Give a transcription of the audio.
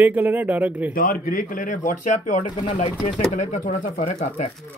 Grey colour है, dark grey, dark grey colour है। WhatsApp पे ऑर्डर करना, लाइव के से कलर का थोड़ा सा फर्क आता है।